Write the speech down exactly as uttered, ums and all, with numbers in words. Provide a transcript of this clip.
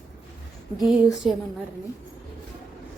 గీ use చేయమన్నారని.